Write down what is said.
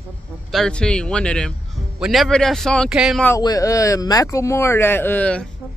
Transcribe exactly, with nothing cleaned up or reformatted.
thirteen, one of them. Whenever that song came out with uh Macklemore, that uh.